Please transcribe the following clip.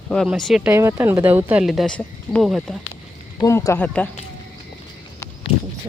હવામાં શેટ આવ્યા હતા ને બધા ઉતારી લીધા છે. બહુ હતા, ભૂમકા હતા.